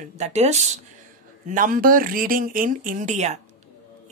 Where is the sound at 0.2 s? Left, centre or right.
Right.